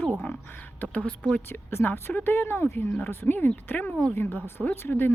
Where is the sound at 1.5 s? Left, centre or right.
Left.